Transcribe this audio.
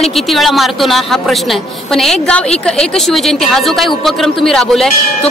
आणि किती वेळा मारतो ना हा प्रश्न आहे. पण एक गाव एक एक शिवजयंती हा जो काही उपक्रम तुम्ही राबवलाय तो.